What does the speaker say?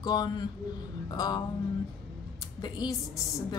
Gone the east, the